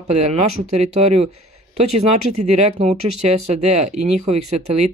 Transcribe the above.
Na našu teritoriju, to će značiti direktno učešće SAD-a i njihovih satelita.